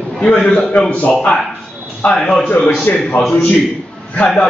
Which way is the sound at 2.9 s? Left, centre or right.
Left.